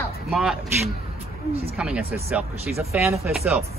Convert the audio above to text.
She's coming as herself because she's a fan of herself.